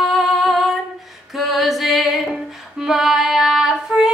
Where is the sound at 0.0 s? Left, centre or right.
Centre.